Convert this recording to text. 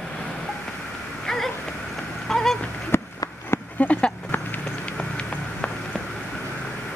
Alan. Alan.